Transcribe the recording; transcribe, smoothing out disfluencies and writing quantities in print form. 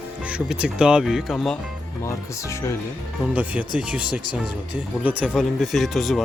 Şu bir tık daha büyük ama markası şöyle. Bunun da fiyatı 280 zloty. Burada Tefal'in bir fritözü var.